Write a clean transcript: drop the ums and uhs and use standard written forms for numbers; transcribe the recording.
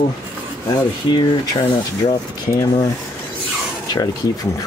Out of here, try not to drop the camera. Try to keep from